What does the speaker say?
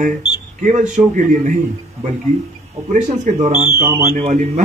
केवल शो के लिए नहीं, बल्कि ऑपरेशंस के दौरान काम आने वाली।